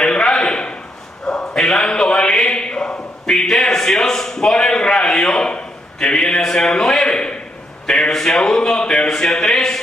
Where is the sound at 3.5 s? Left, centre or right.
Centre.